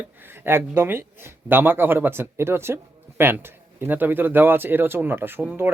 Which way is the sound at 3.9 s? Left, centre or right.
Right.